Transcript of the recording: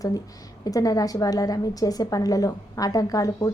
మిథున రాశి వారులారా, మీరు చేసే పనులలో ఆటంకాలు.